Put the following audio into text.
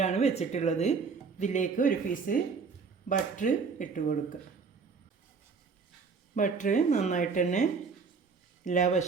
ആണ് വെച്ചിട്ടുള്ളത്. ഇതിലേക്ക് ഒരു പീസ് ബട്ടർ ഇട്ട് കൊടുക്കുക. ബട്ടർ നന്നായിട്ട് തന്നെ എല്ലാ വശവും.